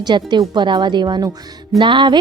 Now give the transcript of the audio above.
જાતે ઉપર આવવા દેવાનું. ના આવે.